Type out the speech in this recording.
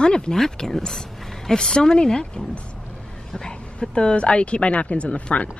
Ton of napkins. I have so many napkins. Okay, put those, I keep my napkins in the front.